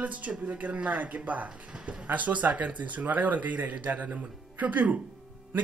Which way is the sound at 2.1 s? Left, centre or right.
Right.